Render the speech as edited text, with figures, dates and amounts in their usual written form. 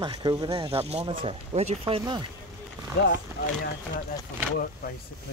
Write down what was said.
Mac over there, that monitor. Where'd you find that? That I had that there from work, basically.